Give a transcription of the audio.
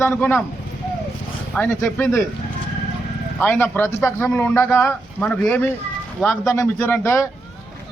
అనుకున్నాం. ఆయన చెప్పింది, ఆయన ప్రతిపక్షంలో ఉండగా మనకు ఏమి వాగ్దానం ఇచ్చారంటే.